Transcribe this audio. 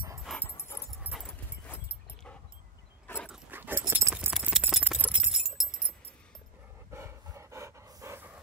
(no speech)